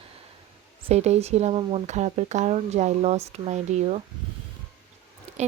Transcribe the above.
সেটাই ছিল আমার মন খারাপের কারণ যে I lost my Rio.